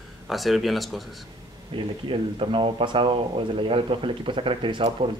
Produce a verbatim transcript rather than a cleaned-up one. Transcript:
hacer bien las cosas. Y el, el torneo pasado, o desde la llegada del profe, el equipo está caracterizado por el